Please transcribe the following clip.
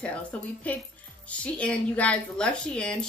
So we picked Shein. You guys love Shein.